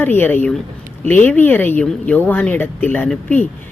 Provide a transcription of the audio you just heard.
ஆசாரியரையும் லேவியரையும் யோவானிடத்தில் அனுப்பி,